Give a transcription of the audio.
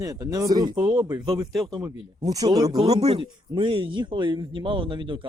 Не робив спроби завести автомобіль. Ну що ти робив? Робив. Ми їхали і знімали на відеокамеру.